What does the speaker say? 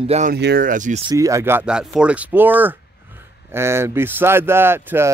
Down here, as you see, I got that Ford Explorer, and beside that,